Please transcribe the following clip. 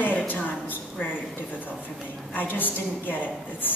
Day at a time was very difficult for me. I just didn't get it. It's